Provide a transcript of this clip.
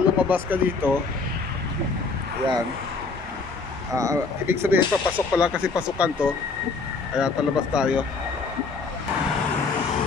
Lumabas ka dito, ayan. Ibig sabihin papasok pala kasi pasukan to. Kaya palabas tayo.